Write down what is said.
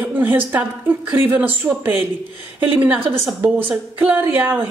Um resultado incrível na sua pele. Eliminar toda essa bolsa, clarear.